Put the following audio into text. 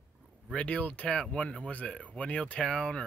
Red Eel Town, one was it One Eel Town?